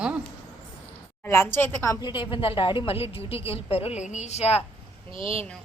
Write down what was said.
Lunch అయితే complete అయిపోయింది. వాళ్ళ డాడీ మళ్ళీ డ్యూటీకి వెళ్ళిపోయారు. లెనీషా, నేను.